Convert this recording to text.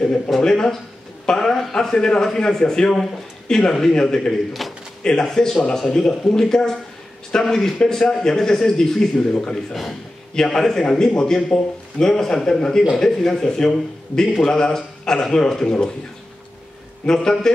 Tener problemas para acceder a la financiación y las líneas de crédito. El acceso a las ayudas públicas está muy dispersa y a veces es difícil de localizar. Y aparecen al mismo tiempo nuevas alternativas de financiación vinculadas a las nuevas tecnologías. No obstante,